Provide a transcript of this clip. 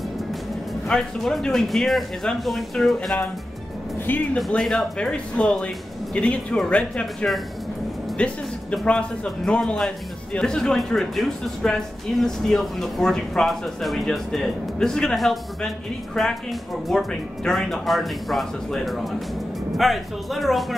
Alright, so what I'm doing here is I'm going through and I'm heating the blade up very slowly, getting it to a red temperature. This is the process of normalizing the steel. This is going to reduce the stress in the steel from the forging process that we just did. This is going to help prevent any cracking or warping during the hardening process later on. Alright, so letter opener.